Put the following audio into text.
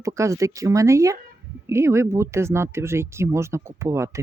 Показувати, які в мене є, і ви будете знати вже, які можна купувати.